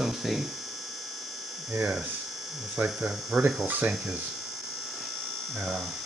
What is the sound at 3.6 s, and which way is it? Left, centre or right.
Speech, right.